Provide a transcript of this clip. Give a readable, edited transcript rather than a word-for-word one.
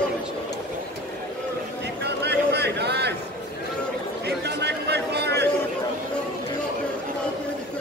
Keep that leg away, nice. Keep that leg away, Forrest.